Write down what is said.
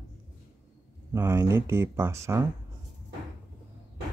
Nah, ini dipasang.